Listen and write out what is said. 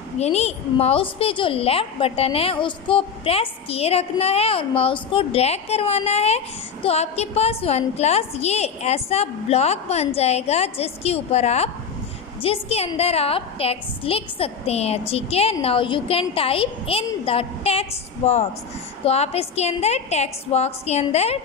यानी माउस पे जो लेफ़्ट बटन है उसको प्रेस किए रखना है और माउस को ड्रैग करवाना है, तो आपके पास वन क्लास ये ऐसा ब्लॉक बन जाएगा जिसके अंदर आप टेक्स्ट लिख सकते हैं। ठीक है, now you can type in the text box. तो आप इसके अंदर टेक्स्ट बॉक्स के अंदर।